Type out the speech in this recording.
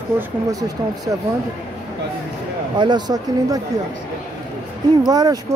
Cores, como vocês estão observando. Olha só que lindo aqui, ó. Em várias cores.